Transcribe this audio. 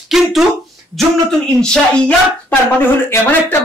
কিন্তু জুমলাতুন ইনশাইয়া তার মানে হলো এমন একটা